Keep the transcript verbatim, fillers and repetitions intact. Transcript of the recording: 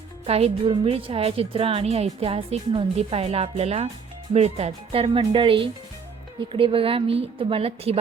काही दुर्मिळ छायाचित्र आणि ऐतिहासिक नोंदी पाहायला आपल्याला मिळतात. तर मंडळी, इकडे बघा, मी तुम्हाला थिबा.